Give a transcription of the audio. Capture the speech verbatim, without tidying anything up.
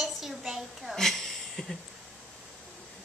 Miss you, Beto.